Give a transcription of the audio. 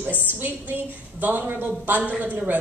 A sweetly vulnerable bundle of neurosis.